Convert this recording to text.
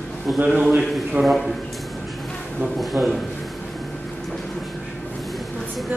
Подарил някакви чорапи напоследък. От сега.